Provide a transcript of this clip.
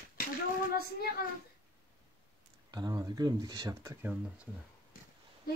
Hocam orası niye kanadı? Kanamadı gülüm, dikiş yaptık ya ondan sonra.